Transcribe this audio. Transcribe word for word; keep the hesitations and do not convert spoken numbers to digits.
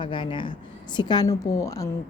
Gumagana. Si Kano po ang